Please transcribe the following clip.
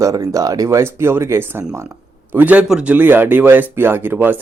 ರಿಂದ ಡಿವೈಎಸ್ಪಿ ಅವರಿಗೆ ಸನ್ಮಾನ. ವಿಜಯಪುರ ಜಿಲ್ಲೆಯ ಡಿವೈಎಸ್ಪಿ ಆಗಿರುವ.